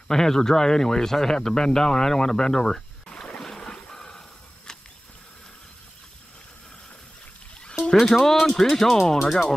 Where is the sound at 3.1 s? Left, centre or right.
Left.